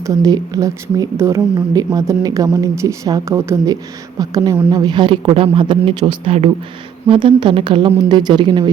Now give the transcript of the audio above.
లక్ష్మి దూరం నుండి మదన్ని గమనించి షాక్ అవుతుంది. పక్కనే ఉన్న విహారీ కూడా మదన్ని చూస్తాడు. మదన్ తన కళ్ళ ముందే జరిగిన.